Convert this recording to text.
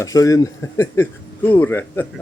Що він куре.